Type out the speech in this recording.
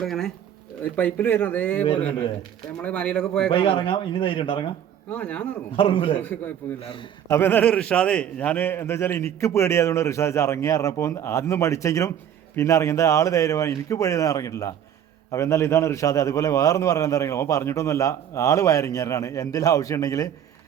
ഇങ്ങനെ ഒരു പൈപ്പിൽ വരുന്ന അതേപോലെ നമ്മള് മലയിലൊക്കെ പോയാൽ ഇറങ്ങാം. ഇനി ധൈര്യം ഉണ്ട് ഇറങ്ങാം? ആ, ഞാൻ ഇറങ്ങും. ഇറങ്ങൂലേ? കുഴപ്പമൊന്നുമില്ല, ഇറങ്ങും. അപ്പോൾ എന്തായാലും റിഷാദേ, ഞാൻ എന്താ വെച്ചാൽ എനിക്ക് പേടിയായതുകൊണ്ട് റിഷാദ് ഇറങ്ങി ഇറങ്ങിയപ്പോൾ ആദ്യം മടിച്ചെങ്കിലും പിന്നെ ഇറങ്ങി. എന്താ ആൾ ധൈര്യമാണ്, എനിക്ക് പേടിയാതെ ഇറങ്ങിയിട്ടില്ല. അപ്പോൾ എന്തായാലും ഇതാണ് റിഷാദ്. അതുപോലെ വേറെന്ന് പറയാൻ എന്താ പറയുക, അവൻ പറഞ്ഞിട്ടൊന്നുമല്ല, ആൾ വയറിങ്ങാരനാണ്. എന്തെങ്കിലും ആവശ്യമുണ്ടെങ്കിൽ.